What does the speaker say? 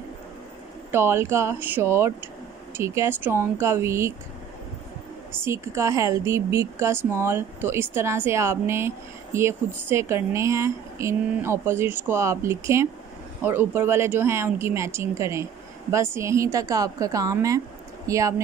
Toll का short, ठीक है, स्ट्रॉन्ग का वीक, सिक का हेल्दी, बिग का स्मॉल। तो इस तरह से आपने ये खुद से करने हैं। इन ऑपोजिट्स को आप लिखें और ऊपर वाले जो हैं उनकी मैचिंग करें। बस यहीं तक आपका काम है। ये आपने।